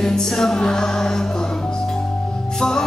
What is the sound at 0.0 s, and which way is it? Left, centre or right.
Music, centre.